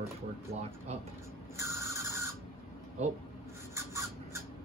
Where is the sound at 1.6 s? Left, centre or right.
Centre.